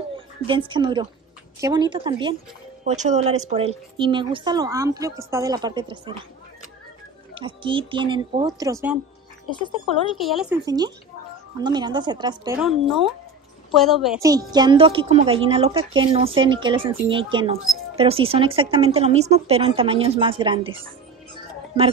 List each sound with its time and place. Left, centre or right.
0.5 s speech: centre
7.3 s speech: centre
9.5 s speech: centre
10.2 s speech: centre
13.7 s a woman's voice: centre
14.2 s speech: centre